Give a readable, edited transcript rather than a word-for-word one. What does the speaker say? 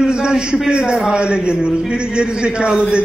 Birbirimizden şüphe eder hale geliyoruz. Biri geri zekalı.